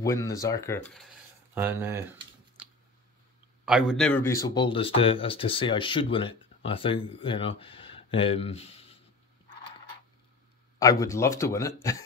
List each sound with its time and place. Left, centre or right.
0.0 s speech: centre
1.5 s speech: centre
3.6 s speech: centre
10.8 s speech: centre